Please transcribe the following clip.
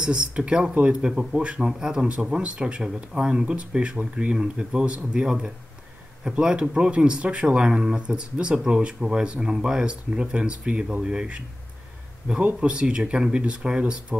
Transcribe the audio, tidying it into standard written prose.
This is to calculate the proportion of atoms of one structure that are in good spatial agreement with those of the other. Applied to protein structure alignment methods, this approach provides an unbiased and reference-free evaluation. The whole procedure can be described as follows.